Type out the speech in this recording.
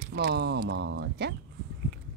ももちゃん。